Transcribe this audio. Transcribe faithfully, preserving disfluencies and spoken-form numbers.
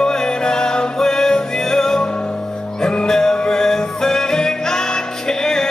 When I'm with you, and everything I can.